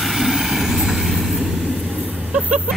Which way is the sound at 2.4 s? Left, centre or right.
Right.